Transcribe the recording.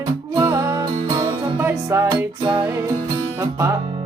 ว่าเฮาจะไปใส่ใจ๋ ถ้าปะ